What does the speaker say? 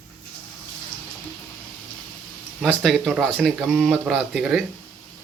ಮಸ್ತ್ ಆಗಿತ್ತು ನೋಡ್ರಿ, ವಾಸನೆ ಗಮ್ಮತ್ತು ಬರತ್ತೀಗ ರೀ.